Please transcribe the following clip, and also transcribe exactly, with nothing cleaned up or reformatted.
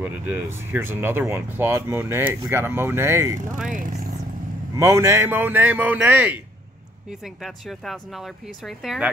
What it is. Here's another one, Claude Monet. We got a Monet. Nice. Monet, Monet, Monet. You think that's your thousand dollar piece right there? That